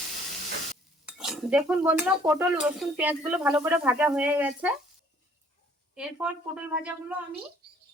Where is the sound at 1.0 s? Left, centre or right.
Centre.